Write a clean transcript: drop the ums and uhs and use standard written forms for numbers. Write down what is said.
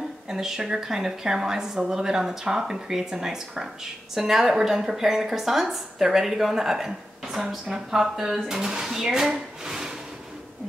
And the sugar kind of caramelizes a little bit on the top and creates a nice crunch. So now that we're done preparing the croissants, they're ready to go in the oven. So I'm just going to pop those in here.